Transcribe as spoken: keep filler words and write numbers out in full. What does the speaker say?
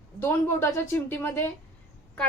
दोन बोटाच्या चिमटीमध्ये.